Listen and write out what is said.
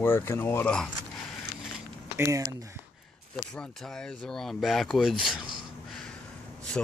Working order. And the front tires are on backwards. So.